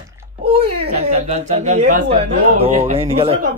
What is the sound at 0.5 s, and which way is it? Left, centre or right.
A child's voice, centre.